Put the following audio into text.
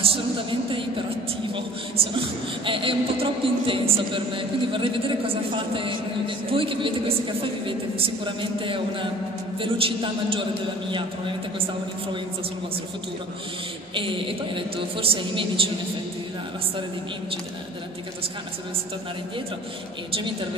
Assolutamente iperattivo, è un po' troppo intenso per me, quindi vorrei vedere cosa fate. Voi che vivete questi caffè vivete sicuramente a una velocità maggiore della mia, probabilmente questa ha un'influenza sul vostro futuro. E poi ho detto, forse i Medici, in effetti, la storia dei Medici, dell'antica Toscana, se dovessi tornare indietro, e Jamie.